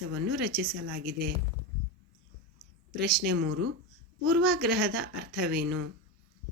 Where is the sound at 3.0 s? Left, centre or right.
Centre.